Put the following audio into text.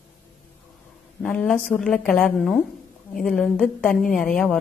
நல்லா சுருளை கிளறணும். இதிலிருந்து தண்ணி நிறையா வரும்.